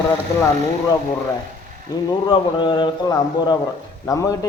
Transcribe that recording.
இடத்துல நான் 100 ரூபா போடுறேன், நீ 100 ரூபா போடுற இடத்துல நான் 50 ரூபா போடுறேன். நம்மக்கிட்ட.